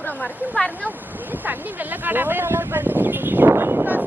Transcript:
வரைக்கும் பாருங்க, ஒரே தண்ணி வெள்ளக்காடாவே இருக்குது பாருங்க.